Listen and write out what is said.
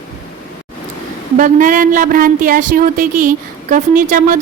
बघणाऱ्यांना भ्रांती अशी होते की कफनीच्या.